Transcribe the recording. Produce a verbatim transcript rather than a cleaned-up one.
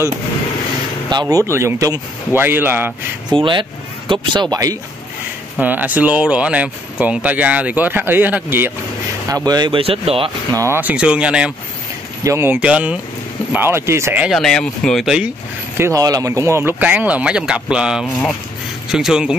Taurus là dùng chung, quay là Full led, cúp sáu bảy, uh, Asilo rồi anh em. Còn Tiger thì có hát i, hát Việt, a bê, bê xích đồ đó, nó sương sương nha anh em. Do nguồn trên bảo là chia sẻ cho anh em người tí chứ thôi là mình cũng ôm lúc cán là mấy trăm cặp là sương sương cũng.